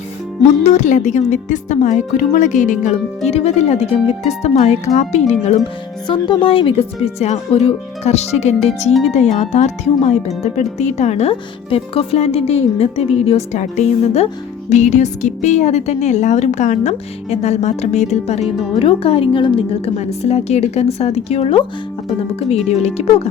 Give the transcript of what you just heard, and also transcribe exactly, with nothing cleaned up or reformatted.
മുന്നൂറിലധികം വ്യത്യസ്തമായ കുരുമുളക് ഇനങ്ങളും ഇരുപതിലധികം വ്യത്യസ്തമായ കാപ്പി ഇനങ്ങളും സ്വന്തമായി വികസിപ്പിച്ച ഒരു കർഷകന്റെ ജീവിത യാഥാർത്ഥ്യവുമായി ബന്ധപ്പെടുത്തിയിട്ടാണ് പെപ്കോഫ്ലാൻഡിന്റെ ഇന്നത്തെ വീഡിയോ സ്റ്റാർട്ട് ചെയ്യുന്നത്. വീഡിയോ സ്കിപ്പ് ചെയ്യാതെ തന്നെ എല്ലാവരും കാണണം. എന്നാൽ മാത്രമേ ഇതിൽ പറയുന്ന ഓരോ കാര്യങ്ങളും നിങ്ങൾക്ക് മനസ്സിലാക്കിയെടുക്കാൻ സാധിക്കുകയുള്ളൂ. അപ്പോൾ നമുക്ക് വീഡിയോയിലേക്ക് പോകാം.